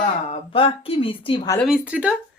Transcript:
বাবা কি মিস্ত্রি, ভালো মিস্ত্রি তো।